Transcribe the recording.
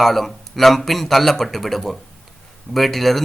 நம் பின் தள்ளப்பட்டு விடுவோம். வீட்டிலிருந்து.